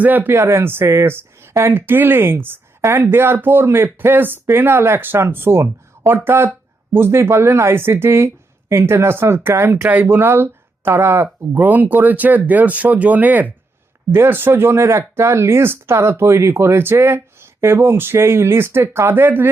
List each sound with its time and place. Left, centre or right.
0.0 s speech: right
0.3 s speech: right
9.9 s speech: right
11.5 s speech: right